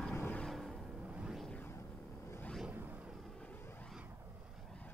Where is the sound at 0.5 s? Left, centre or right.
Centre.